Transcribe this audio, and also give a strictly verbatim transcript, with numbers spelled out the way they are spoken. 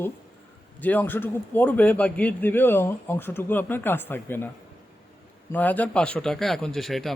যে অংশটুকু পড়বে বা গিট দিবে ওই অংশটুকু আপনার কাজ থাকবে না। নয় হাজার পাঁচশো টাকা এখন যে শাড়িটা।